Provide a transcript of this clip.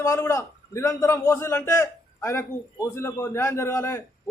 వాళ్ళు కూడా నిరంతరం ఓసీలు అంటే ఆయనకు ఓసీలకు న్యాయం జరగాలి.